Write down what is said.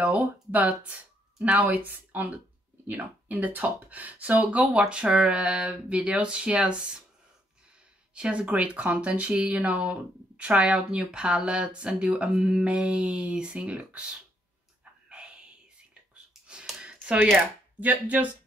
But now it's on the, you know, in the top. So go watch her videos. She has great content. She, you know, try out new palettes and do amazing looks. Amazing looks. So yeah, just